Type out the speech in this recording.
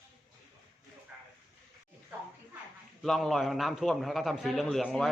ร่องรอยของน้ำท่วมนะครับก็ทำสีเหลืองๆเอาไว้